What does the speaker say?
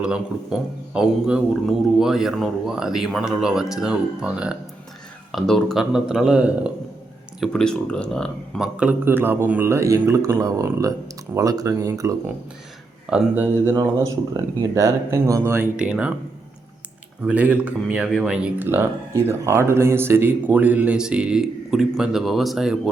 தான் கொடுப்போம். அவங்க ஒரு 100 ரூவா 200 ரூவா அதிகமான அளவில் வச்சு தான் விற்பாங்க. அந்த ஒரு காரணத்தினால எப்படி சொல்கிறதுனா, மக்களுக்கு லாபம் இல்லை, எங்களுக்கும் லாபம் இல்லை, வளர்க்குறவங்க எங்களுக்கும். அந்த இதனால தான் சொல்கிறேன், நீங்கள் டேரெக்டாக இங்கே வந்து வாங்கிட்டீங்கன்னா விலைகள் கம்மியாகவே வாங்கிக்கலாம். இது ஆடுலேயும் சரி கோழிகள்லேயும் சரி, குறிப்பாக இந்த விவசாய.